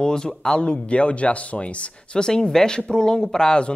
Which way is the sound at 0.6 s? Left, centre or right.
Left.